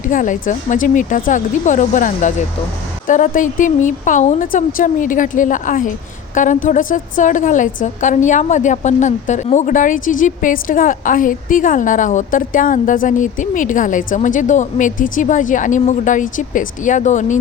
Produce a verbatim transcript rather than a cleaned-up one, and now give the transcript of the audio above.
घालायचं, म्हणजे मिठाचा अगदी बरोबर अंदाज येतो. तर आता इथे मी पाऊण चमचा मीठ घातलेला आहे, कारण थोडंसं चढ घालायचं, कारण यामध्ये आपण नंतर मूग डाळीची जी पेस्ट घा आहे ती घालणार आहोत, तर त्या अंदाजाने इथे मीठ घालायचं. म्हणजे दो मेथीची भाजी आणि मूग डाळीची पेस्ट या दोन्ही.